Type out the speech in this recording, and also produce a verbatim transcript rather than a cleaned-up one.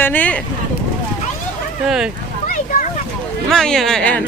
อันนี้ เฮ้ย มากอย่างไอแอน.